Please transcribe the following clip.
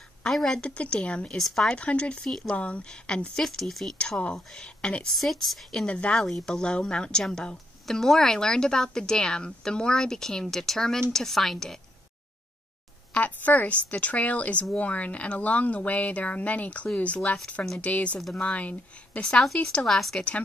I read that the dam is 500 feet long and 50 feet tall, and it sits in the valley below Mount Jumbo. The more I learned about the dam, the more I became determined to find it. At first, the trail is worn, and along the way there are many clues left from the days of the mine. The Southeast Alaska